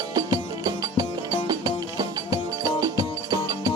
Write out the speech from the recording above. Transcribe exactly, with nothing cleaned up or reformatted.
(no speech)